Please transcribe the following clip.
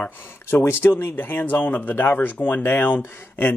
So we still need the hands-on of the divers going down and